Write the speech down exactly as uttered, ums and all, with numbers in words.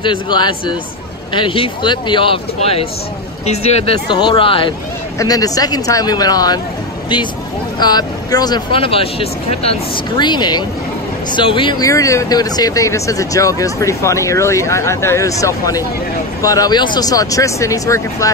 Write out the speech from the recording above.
His glasses, and he flipped me off twice. He's doing this the whole ride. And then the second time we went on, these uh, girls in front of us just kept on screaming. So we, we were doing, doing the same thing just as a joke. It was pretty funny. It really, I, I, it was so funny. But uh, we also saw Tristan. He's working Flash.